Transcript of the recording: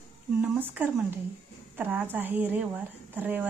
नमस्कार मंडळी, तर आज आहे रविवार. तर रविवार.